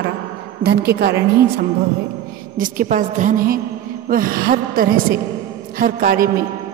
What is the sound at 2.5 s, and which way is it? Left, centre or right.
A woman's voice, right.